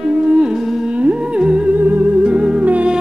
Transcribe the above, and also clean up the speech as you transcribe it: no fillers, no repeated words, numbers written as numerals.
แม่